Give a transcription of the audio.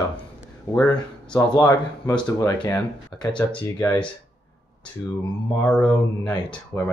So I'll vlog most of what I can. I'll catch up to you guys tomorrow night where